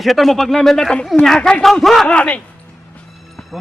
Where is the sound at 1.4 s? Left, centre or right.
Left.